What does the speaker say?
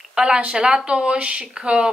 Ăla a înșelat-o și că